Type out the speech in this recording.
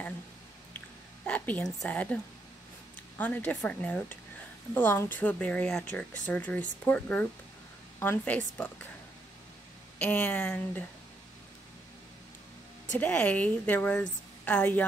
And that being said, on a different note, I belong to a bariatric surgery support group on Facebook. And today there was a